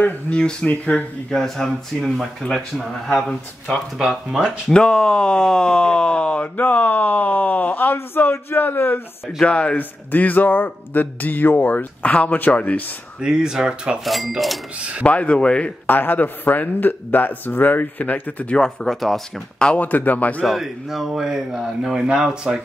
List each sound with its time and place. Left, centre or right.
0.0 s speech: left
0.4 s speech: centre
0.7 s speech: left
1.3 s speech: centre
4.0 s speech: centre
4.6 s speech: centre; by 9.0 s left
9.4 s speech: centre
9.8 s speech: left
13.2 s speech: centre
14.8 s speech: right
15.0 s speech: left
15.9 s speech: left; by 19.2 s centre
19.6 s speech: centre
20.4 s speech: centre